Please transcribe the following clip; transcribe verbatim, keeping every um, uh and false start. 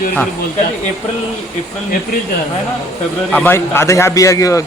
हां. कधी April April April आहे ना, फेब्रुवारी. आबा, आता ह्या बिया.